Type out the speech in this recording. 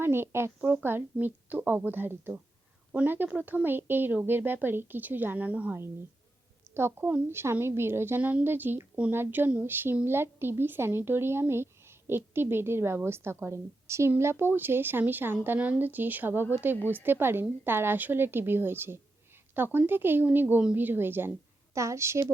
মানে এক প্রকার মৃত্যু অবধারিত। ওনাকে প্রথমে এই রোগের ব্যাপারে কিছু জানানো হয়নি। তখন স্বামী বিরজানন্দজি ওনার জন্য সিমলার টিবি স্যানিটোরিয়ামে একটি বেডের ব্যবস্থা করেন। সিমলা পৌঁছে স্বামী শান্তানন্দজি স্বভাবতই বুঝতে পারেন তার আসলে টিবি হয়েছে। তখন থেকেই উনি গম্ভীর হয়ে যান। তার সেবক।